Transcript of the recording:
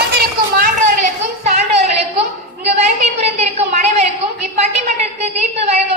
வந்திருக்கும் மான்றோர்களுக்கும் சான்றோர்களுக்கும் இங்கு வருகை புரிந்திருக்கும் அனைவருக்கும் இப்பட்டிமன்றத்துக்கு தீர்ப்பு வழங்க.